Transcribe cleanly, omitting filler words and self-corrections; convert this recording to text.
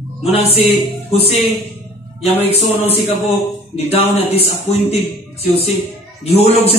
Munang si Jose, ya may igsoon si kabuok, ni down na disappointed si Jose. Gihulog siya.